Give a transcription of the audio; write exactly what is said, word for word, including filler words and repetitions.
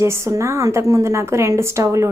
చేస్తున్నా. అంతకుముందు నాకు రెండు స్టవ్లు.